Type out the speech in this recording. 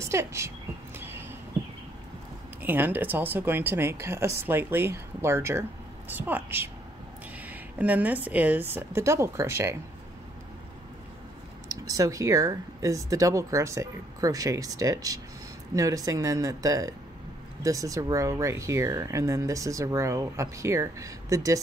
Stitch. And it's also going to make a slightly larger swatch. And then this is the double crochet. So here is the double crochet stitch, noticing then that this is a row right here, and then this is a row up here. The